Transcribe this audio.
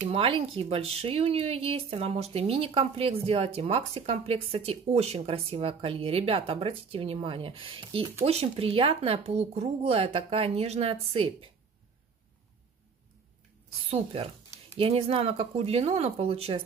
И маленькие, и большие у нее есть. Она может и мини-комплект сделать, и макси-комплект. Кстати, очень красивое колье. Ребята, обратите внимание. И очень приятная полукруглая такая нежная цепь. Супер. Я не знаю, на какую длину оно получилось.